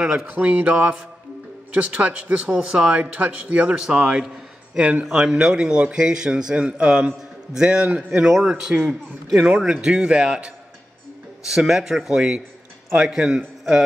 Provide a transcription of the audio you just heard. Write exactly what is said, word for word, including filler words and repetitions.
I've cleaned off, just touched this whole side, touched the other side, and I'm noting locations. And um, then in order to in order to do that symmetrically, I can uh,